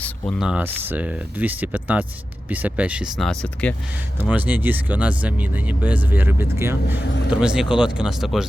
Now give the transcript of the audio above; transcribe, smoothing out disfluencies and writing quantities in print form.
У нас 215 55 16. Тормозні диски у нас замінені без виробітки. Тормозні колодки у нас також.